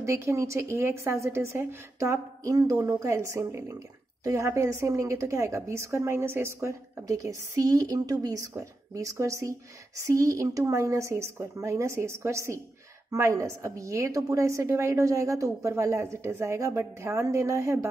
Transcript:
देखिए नीचे a x as it is है, तो आप इन दोनों का एलसीएम ले लेंगे। तो यहाँ पे एलसीएम लेंगे तो क्या आएगा, b square minus a square. अब देखिए c into b square, b square c, c into minus a square, minus a square c, minus, अब ये तो पूरा इससे डिवाइड हो जाएगा तो ऊपर वाला as it is आएगा, बट ध्यान देना है।